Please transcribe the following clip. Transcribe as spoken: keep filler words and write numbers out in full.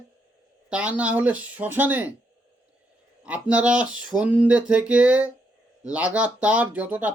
তা না হলে শ্মশানে আপনারা সন্ধে থেকে লাগাতার যতটা।